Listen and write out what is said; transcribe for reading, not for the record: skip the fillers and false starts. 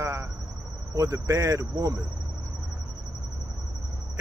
Or the bad woman.